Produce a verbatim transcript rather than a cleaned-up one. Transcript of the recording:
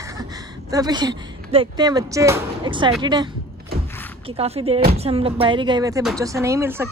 तो अभी देखते हैं, बच्चे एक्साइटेड हैं कि काफ़ी देर से हम लोग बाहर ही गए हुए थे, बच्चों से नहीं मिल सकते।